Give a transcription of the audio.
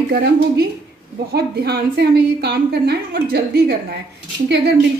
गर्म होगी, बहुत ध्यान से हमें ये काम करना है और जल्दी करना है, क्योंकि अगर मिल्क